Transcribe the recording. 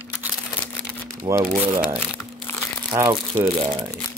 Why would I? How could I?